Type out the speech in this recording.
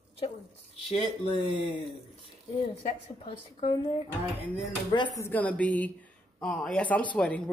Chitlins. Chitlins. Ew, is that supposed to go in there? All right, and then the rest is going to be, yes, I'm sweating.